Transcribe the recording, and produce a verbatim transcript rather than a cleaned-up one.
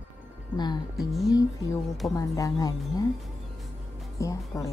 Nah, ini view pemandangannya ya.